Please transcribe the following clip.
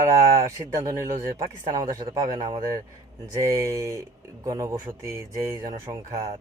তারা সিদ্ধান্ত নিল যে পাকিস্তান আমাদের সাথে পাবে না, আমাদের যেই গণবসতি, যেই জনসংখ্যা।